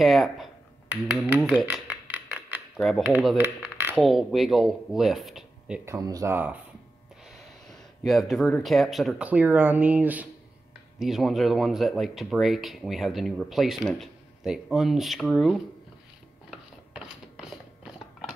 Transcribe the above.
Cap, you remove it, grab a hold of it, pull, wiggle, lift. It comes off. You have diverter caps that are clear on these. These ones are the ones that like to break, and we have the new replacement. They unscrew.